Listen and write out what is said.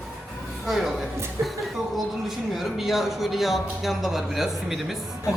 Böyle oluyor. Çok olduğunu düşünmüyorum. Bir yağ şöyle yağ yanda var biraz simidimiz. O